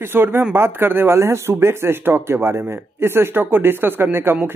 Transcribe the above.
Episode में हम बात करने वाले हैं सुबेक्स स्टॉक के बारे में। इस स्टॉक को डिस्कस करने का मुख्य